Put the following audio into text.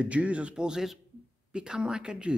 The Jews, as Paul says, become like a Jew.